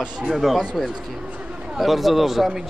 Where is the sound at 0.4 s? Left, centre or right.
Centre.